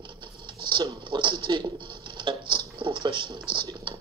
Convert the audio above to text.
Simplicity is proficiency.